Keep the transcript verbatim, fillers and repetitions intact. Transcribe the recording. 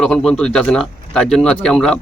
এখন পর্যন্ত দিতেছে না। তার জন্য আজকে আমরা।